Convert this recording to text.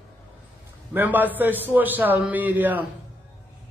Remember seh social media.